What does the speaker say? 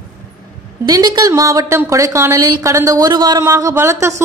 திண்டுக்கல் மாவட்டம் கொடைக்கானலில் கடந்த ஒரு வாரமாக பலத்த